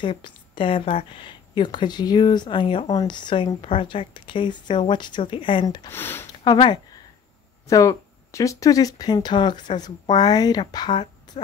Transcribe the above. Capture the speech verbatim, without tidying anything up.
Tips there that you could use on your own sewing project. Okay, so watch till the end. All right, so just do these pin tucks as wide apart.